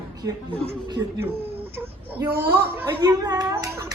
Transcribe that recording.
เครียดอยู่เครียดอยู่ ยู เอ้ยยิ้มแล้ว